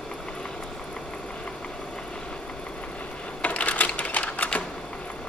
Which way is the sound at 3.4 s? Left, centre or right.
Left.